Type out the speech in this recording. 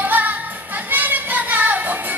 は晴れるかな。僕。